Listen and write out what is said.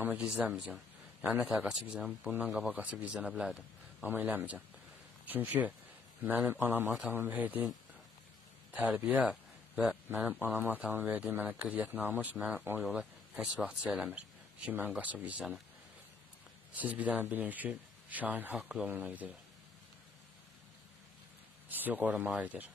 Amma gizlənməyəcəm. Yəni nətər qaçıb gizlənəm, bundan qabaq qaçıb gizlənə bilərdim. Amma eləməyəcəm. Çünki mənim anam, atamın verdiyi tərbiyə və mənim anamın, atamın verdiyi mənə qeyriyyət, namus mənə o yola heç vaxt şey eləmir ki, mən qaçıb gizlənim. Siz bir dənə bilin ki, Şahin haqq yoluna gedir. Sizi qorumağa gedir.